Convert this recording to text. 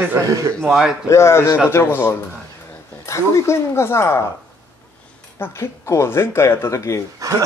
もう会えていやいや、こちらこそ。匠君がさ、なんか結構前回やった時。